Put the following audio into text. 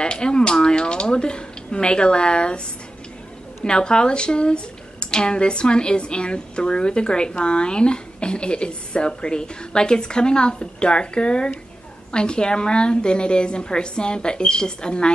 Wet n Wild Megalast nail polishes, and this one is in Through the Grapevine, and it is so pretty. Like, it's coming off darker on camera than it is in person, but it's just a